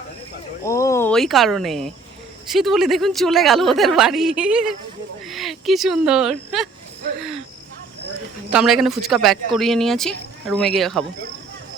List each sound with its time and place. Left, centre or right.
0.6 s speech: centre
8.5 s speech: centre